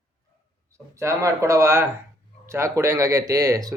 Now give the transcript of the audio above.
ಸ್ವಲ್ಪ ಚಾ ಮಾಡ್ಕೊಡವ, ಚಾ ಕುಡಿಯಂಗಾಗೈತಿ.